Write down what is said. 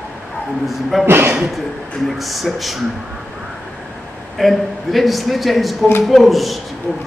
And Zimbabwe is not an exception. And the legislature is composed of